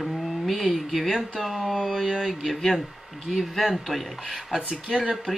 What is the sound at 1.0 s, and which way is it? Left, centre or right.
Speech, centre.